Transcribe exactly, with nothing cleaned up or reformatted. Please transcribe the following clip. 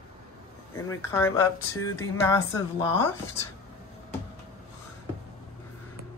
And we climb up to the massive loft.